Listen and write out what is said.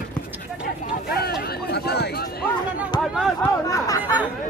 Patay.